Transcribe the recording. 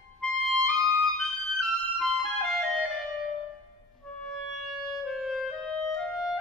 (no speech)